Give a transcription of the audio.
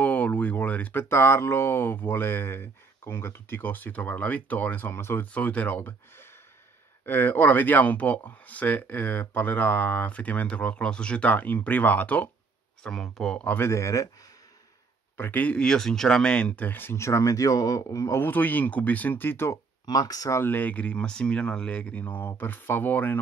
Lui vuole rispettarlo, vuole comunque a tutti i costi trovare la vittoria, insomma, solite robe. Ora vediamo un po' se parlerà effettivamente con la società in privato, stiamo un po' a vedere, perché io sinceramente, io ho avuto gli incubi, sentito Max Allegri, Massimiliano Allegri, no, per favore.